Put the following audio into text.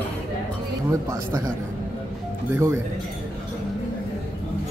हमें पास्ता खा रहे हैं, देखोगे?